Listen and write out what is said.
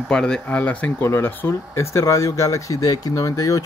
Un par de alas en color azul. Este radio Galaxy DX98.